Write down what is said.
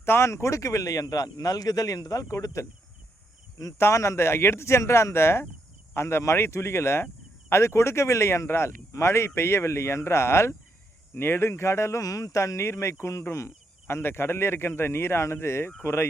தான் கொடுக்கவில்லை என்றால், நல்குதல் என்றால் கொடுத்தல், தான் அந்த எடுத்து சென்ற அந்த அந்த மழை துளிகளை அது கொடுக்கவில்லை என்றால், மழை பெய்யவில்லை என்றால், நெடுங்கடலும் தன் நீர்மை குன்றும், அந்த கடலில் இருக்கின்ற நீரானது குறையும்.